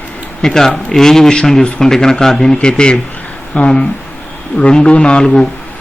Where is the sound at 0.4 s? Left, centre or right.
Centre.